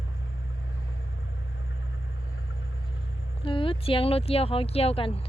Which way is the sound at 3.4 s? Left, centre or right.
Left.